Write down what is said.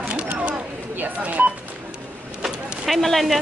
Yes, ma'am. Hi, Melinda.